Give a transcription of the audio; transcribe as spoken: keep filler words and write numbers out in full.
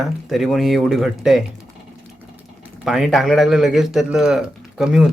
तरी पण ही एवढी घट्ट आहे. पाणी टाकलं टाकलं लगेच त्यातलं कमी होतं.